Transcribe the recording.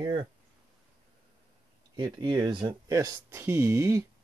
Here it is an ST.